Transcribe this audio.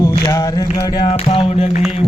यार गड्या पावड घेऊ.